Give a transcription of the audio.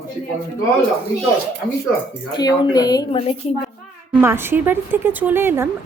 আমি তো আছি। কেউ নেই, মানে কি। মাসির বাড়ি থেকে চলে এলাম।